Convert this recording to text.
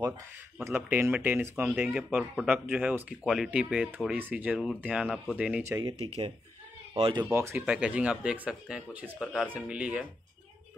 बहुत मतलब 10 में 10 इसको हम देंगे, पर प्रोडक्ट जो है उसकी क्वालिटी पे थोड़ी सी ज़रूर ध्यान आपको देनी चाहिए, ठीक है। और जो बॉक्स की पैकेजिंग आप देख सकते हैं कुछ इस प्रकार से मिली है।